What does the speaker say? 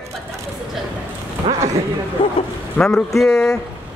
Ma'am रुकिए।